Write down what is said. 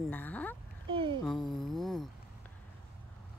나? 응. 응.